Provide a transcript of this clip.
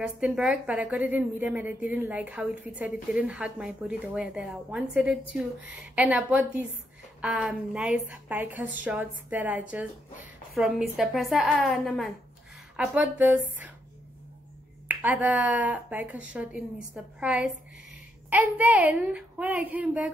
Rustenburg, but I got it in medium and I didn't like how it fitted. It didn't hug my body the way that I wanted it to. And I bought these nice biker shorts that I just from Mr. Price. Man, I bought this other biker short in Mr. Price, and then when I came back